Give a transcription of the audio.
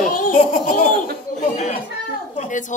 It's